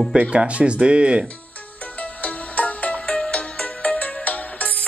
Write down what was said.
PKXD.